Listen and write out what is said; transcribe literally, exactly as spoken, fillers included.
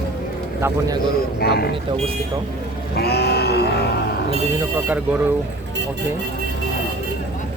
দাপুনিয়া গরু দাপুনিয়াতে অবস্থিত। এখানে বিভিন্ন প্রকার গরু ওঠে।